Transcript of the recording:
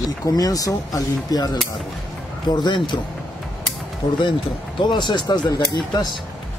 Y comienzo a limpiar el árbol. Por dentro, por dentro. Todas estas delgaditas.